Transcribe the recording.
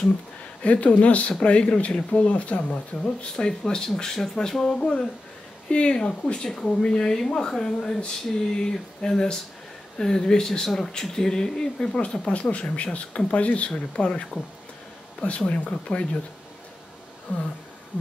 Это у нас проигрыватели полуавтомата. Вот стоит пластинка 68 года. И акустика у меня Yamaha NC NS 244. И мы просто послушаем сейчас композицию или парочку. Посмотрим, как пойдет.